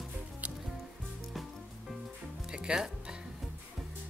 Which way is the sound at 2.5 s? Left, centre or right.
Centre.